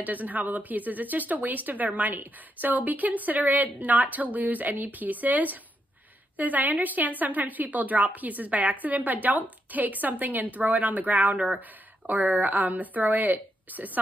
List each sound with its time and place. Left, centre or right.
0.0 s speech: right